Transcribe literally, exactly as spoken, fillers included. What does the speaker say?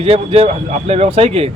जे जे आपले व्यावसायिक आहे.